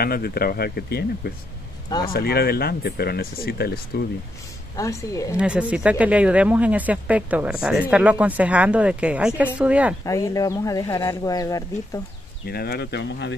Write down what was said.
Ganas de trabajar que tiene, pues va a salir adelante, pero necesita el estudio. Así es. Necesita que le ayudemos en ese aspecto, ¿verdad? De estarlo aconsejando de que hay que estudiar. Ahí le vamos a dejar algo a Eduardito. Mira, Eduardo, te vamos a dejar.